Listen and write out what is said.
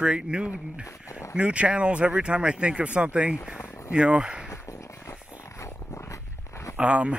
Create new channels every time I think of something, you know.